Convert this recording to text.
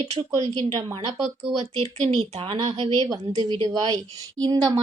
ஏற்றுக்கொள்கின்ற மனப்பக்குவத்திற்கு நீ தானாகவே வந்து விடுவாய். இந்த.